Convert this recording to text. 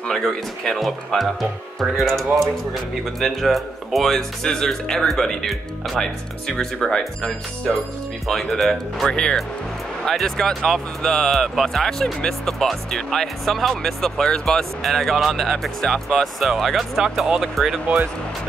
I'm gonna go eat some cantaloupe and pineapple. We're gonna go down to the lobby. We're gonna meet with Ninja, the boys, Scissors, everybody, dude. I'm hyped. I'm super, super hyped. I'm stoked to be playing today. We're here. I just got off of the bus. I actually missed the bus, dude. I somehow missed the players bus and I got on the Epic staff bus. So I got to talk to all the creative boys.